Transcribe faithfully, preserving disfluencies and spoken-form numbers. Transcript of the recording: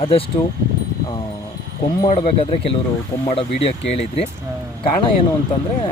ಆದಷ್ಟು ಕೊಂಬ್ ಮಾಡಬೇಕಾದ್ರೆ ಕೆಲವರು ಕೊಂಬ್ ಮಾಡೋ ವಿಡಿಯೋ ಕೇಳಿದ್ರಿ. ಕಾರಣ ಏನು ಅಂತಂದರೆ.